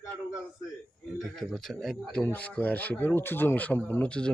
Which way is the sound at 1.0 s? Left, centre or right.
Centre.